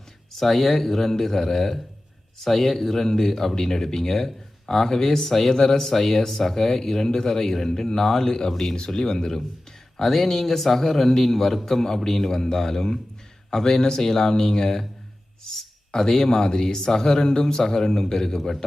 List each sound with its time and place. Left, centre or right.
0.3 s speech: centre
15.9 s speech: centre